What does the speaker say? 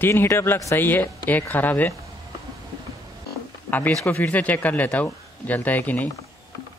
3 heater plug सही है, एक ख़राब है। अभी इसको फिर से चेक कर लेता हूँ जलता है कि नहीं।